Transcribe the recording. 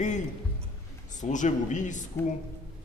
Служив у війську.